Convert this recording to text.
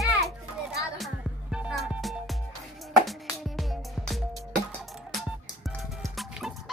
हाँ।